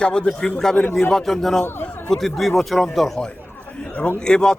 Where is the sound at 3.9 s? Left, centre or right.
Left.